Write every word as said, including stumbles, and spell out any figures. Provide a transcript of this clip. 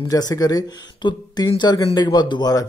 जैसे करे तो तीन चार घंटे के बाद दोबारा।